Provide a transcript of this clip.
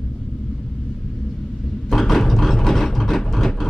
(no speech)